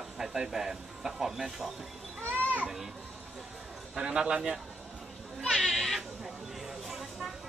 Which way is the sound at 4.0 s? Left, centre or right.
Centre.